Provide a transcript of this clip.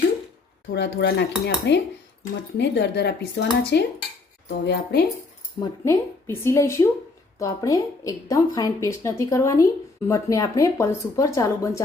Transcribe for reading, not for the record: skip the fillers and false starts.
થોડા થોડા નાખીને આપણે મઠને દરદરા પીસવાના છે. તો હવે આપણે મઠને પીસી લઈશું. તો આપણે એકદમ ફાઇન પેસ્ટ નથી કરવાની. મઠને આપણે પલ્સ ઉપર ચાલુ બંધ.